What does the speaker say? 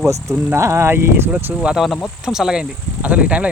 వస్తున్నాయి. చూడొచ్చు, వాతావరణం మొత్తం చల్లగైంది. అసలు ఈ టైంలో.